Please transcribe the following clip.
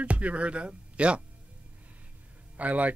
You ever heard that? Yeah. I like.